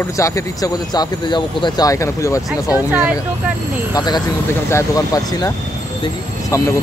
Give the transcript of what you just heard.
একটু চা খেতে ইচ্ছা করছে, চা খেতে যাবো, কোথায় চা এখানে খুঁজে পাচ্ছি না। সব এখানে কাছাকাছির মধ্যে এখানে চায়ের দোকান পাচ্ছি না, দেখি সামনে কোথাও।